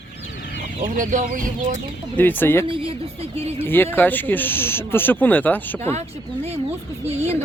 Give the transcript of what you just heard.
Оглядової воду. Дивіться, У мене є досить різні Є кольори, качки, то шипуни, так? Шипун. Так, шипуни, мускусні, індо.